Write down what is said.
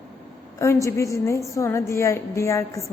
Önce birini, sonra diğer kısmı.